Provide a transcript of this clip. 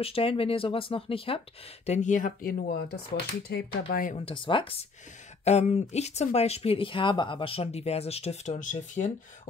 Bestellen, wenn ihr sowas noch nicht habt, denn hier habt ihr nur das Washi-Tape dabei und das Wachs. Ich zum Beispiel, ich habe aber schon diverse Stifte und Schiffchen.